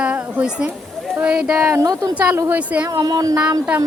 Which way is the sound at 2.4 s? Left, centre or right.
Right.